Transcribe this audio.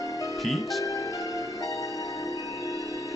Peach?